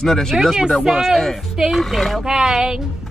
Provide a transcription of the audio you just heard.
None of that shit. That's what that was. Ass. Stupid, okay?